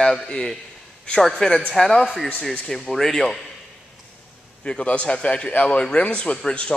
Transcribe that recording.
Have a shark fin antenna for your Sirius capable radio. Vehicle does have factory alloy rims with Bridgestone.